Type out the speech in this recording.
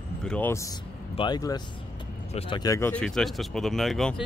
Bros Bagels, coś takiego, czyli coś podobnego.